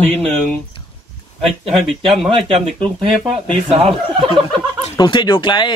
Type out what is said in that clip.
ตี 1 ให้ไปจำ ให้จำที่กรุงเทพฯ อะ ตี 3 กรุงเทพฯ อยู่ไกล